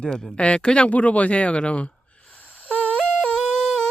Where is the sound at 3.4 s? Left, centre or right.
Centre.